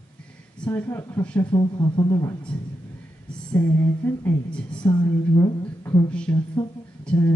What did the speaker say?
Side rock, cross shuffle, half on the right. 7, 8, side rock, cross shuffle, turn.